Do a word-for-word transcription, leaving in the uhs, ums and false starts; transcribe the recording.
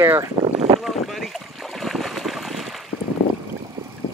There. Hello, buddy.